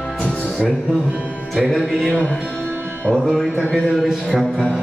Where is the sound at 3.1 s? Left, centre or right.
Centre.